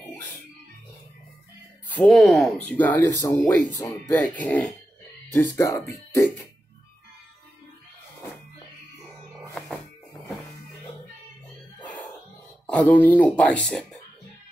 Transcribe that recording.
Forearms, you gotta lift some weights on the backhand. This gotta be thick. I don't need no bicep.